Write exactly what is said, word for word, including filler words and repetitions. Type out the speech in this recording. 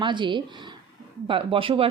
সমাজে বসবাস।